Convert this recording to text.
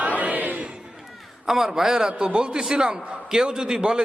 আমার ভাইয়েরা, তো বলতেছিলাম, কেউ যদি বলে।